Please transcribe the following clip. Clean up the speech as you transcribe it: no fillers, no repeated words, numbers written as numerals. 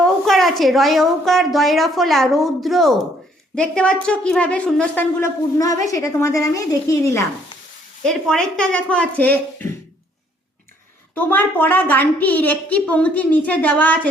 ঔকার আছে, রয় ঔকার দয়রফলা রৌদ্র। দেখতে পাচ্ছ কিভাবে শূন্যস্থানগুলো পূর্ণ হবে সেটা তোমাদের আমি দেখিয়ে দিলাম। এর পরেরটা দেখো আছে, তোমার পড়া গানটির একটি পংক্তি নিচে দেওয়া আছে।